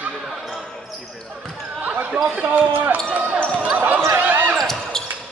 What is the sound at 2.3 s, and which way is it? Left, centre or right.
Speech, right.